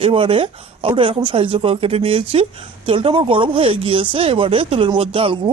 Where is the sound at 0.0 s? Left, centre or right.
Right.